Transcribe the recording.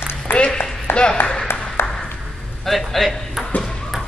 8, 9. Allez, allez.